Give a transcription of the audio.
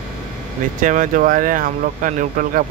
नीचे में जो वायर है हम लोग का न्यूट्रल का।